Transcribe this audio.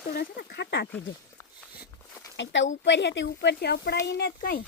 છે ને ખાટા થઈ જાય. એક તો ઉપર હતી, ઉપરથી અપડાઈને જ કઈ.